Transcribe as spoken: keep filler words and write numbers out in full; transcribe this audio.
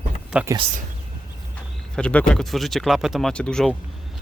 Tak jest. W hatchbacku jak otworzycie klapę, to macie dużą.